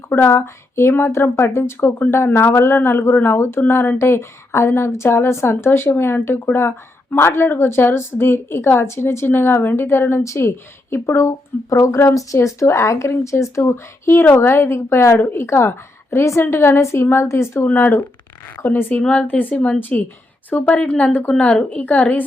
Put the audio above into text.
కూడా ఏమాత్రం పట్టించుకోకుండా నా వల్ల నలుగురు నవ్వుతున్నారంటే అది నాకు చాలా సంతోషమే అంటూ కూడా మాట్లాడుకొచ్చారు సుధీర్. ఇక చిన్న చిన్నగా వెండి తెర నుంచి ఇప్పుడు ప్రోగ్రామ్స్ చేస్తూ, యాంకరింగ్ చేస్తూ హీరోగా ఎదిగిపోయాడు. ఇక రీసెంట్గానే సినిమాలు తీస్తూ ఉన్నాడు. కొన్ని సినిమాలు తీసి మంచి సూపర్ హిట్ని అందుకున్నారు. ఇక.